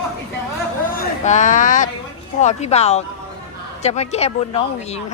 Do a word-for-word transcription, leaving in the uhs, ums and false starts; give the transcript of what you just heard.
ป้าดพ่อพี่บ่าว จะมาแก้บนน้องอุ๋งอิง.